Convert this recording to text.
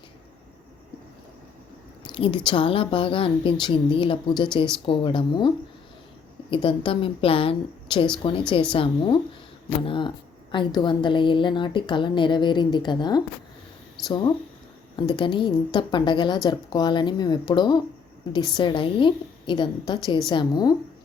ఇది చాలా బాగా అనిపించింది ఇలా పూజ చేసుకోవడము. ఇదంతా మేము ప్లాన్ చేసుకొని చేసాము. మన 500 ఏళ్ళ నాటి కళ నెరవేరింది కదా. సో అందుకని ఇంత పండగలా జరుపుకోవాలని మేము ఎప్పుడో డిసైడ్ అయ్యి ఇదంతా చేసాము.